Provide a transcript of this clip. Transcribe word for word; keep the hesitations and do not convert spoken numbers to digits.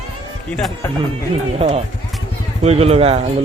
কই গেল গা?